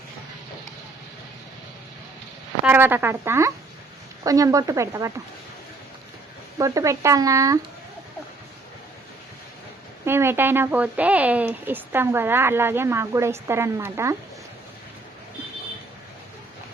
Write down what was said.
తర్వాత కడతా. కొంచెం బొట్టు పెడతా. బొట్టు పెట్టాలనా? మేము ఎటైనా పోతే ఇస్తాం కదా, అలాగే మాకు కూడా ఇస్తారనమాట.